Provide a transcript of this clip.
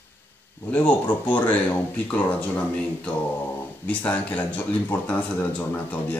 Volevo proporre un piccolo ragionamento, vista anche l'importanza della giornata odierna.